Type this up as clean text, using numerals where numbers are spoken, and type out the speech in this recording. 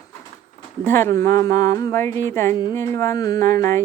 ധർമ്മമാം വഴി തന്നിൽ വന്നണ.